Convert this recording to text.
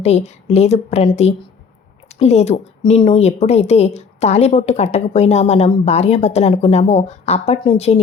లేదు ప్రణతి, లేదు, నిన్ను ఎప్పుడైతే తాళిబొట్టు కట్టకపోయినా మనం భార్యాభర్తలు అనుకున్నామో అప్పటి నుంచే.